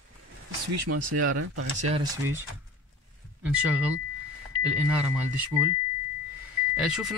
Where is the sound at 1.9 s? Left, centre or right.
Centre.